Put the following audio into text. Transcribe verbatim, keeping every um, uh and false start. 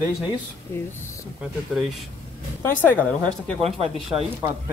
Não é isso? Isso. cinquenta e três. Então é isso aí, galera. O resto aqui agora a gente vai deixar aí pra